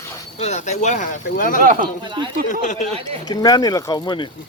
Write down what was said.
เออแต่อ้วนหาแต่อ้วน กินแม่นี่ละเขามื้อนี่